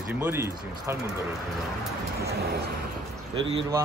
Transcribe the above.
돼지 머리 지금 삶은 거를 지금 드시고 계십니다. 대리 이리 와.